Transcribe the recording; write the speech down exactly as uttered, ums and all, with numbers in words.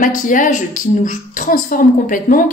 Maquillage qui nous transforme complètement.